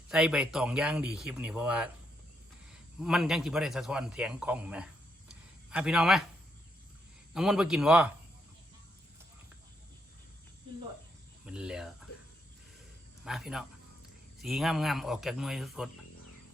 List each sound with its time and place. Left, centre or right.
0.1 s a man's voice: centre
5.3 s a sound: centre
7.3 s a man's voice: centre
11.4 s a man's voice: centre
13.2 s a man's voice: centre